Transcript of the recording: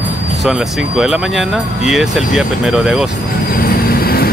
Son las 5 de la mañana y es el día 1 de agosto.